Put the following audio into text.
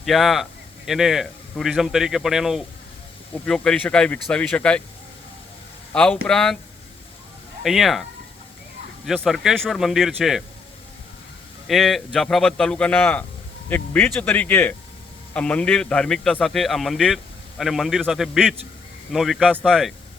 ત્યાં એને ટુરિઝમ તરીકે પણ એનો ઉપયોગ કરી શકાય, વિકસાવી શકાય. આ ઉપરાંત અહીંયા જે સરકેશ્વર મંદિર છે એ જાફરાબાદ તાલુકાના એક બીચ તરીકે આ મંદિર, ધાર્મિકતા સાથે આ મંદિર અને મંદિર સાથે બીચનો વિકાસ થાય.